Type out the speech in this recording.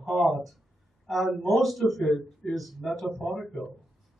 Heart, and most of it is metaphorical.